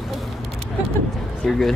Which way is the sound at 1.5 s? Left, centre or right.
Centre.